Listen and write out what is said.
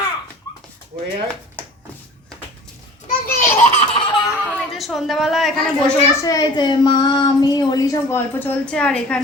এখন এই যে সন্ধ্যাবেলা এখানে বসে বসে এই যে মা, আমি, অলি সব গল্প চলছে। আর এখানে।